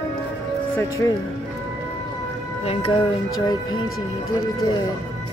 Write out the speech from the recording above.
So true. Van Gogh enjoyed painting. He did.